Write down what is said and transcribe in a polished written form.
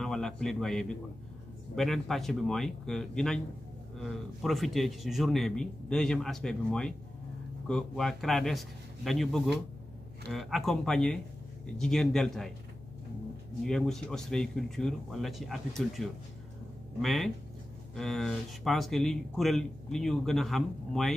Wala plaidoyer bi quoi. Beneen pàcc bi mooy que dinañ profiter ci journée bi. Deuxième aspect bi mooy que waa CRADESC dañu bëgg accompagner jigéen delta yi ñu yëngu ci ostréiculture wala ci apiculture. Mais je pense que li kuréel li ñu gën a xam mooy.